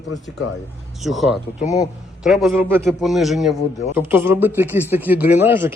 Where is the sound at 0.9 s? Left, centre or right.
Centre.